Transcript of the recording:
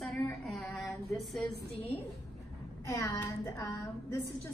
Center, and this is Dean, and this is just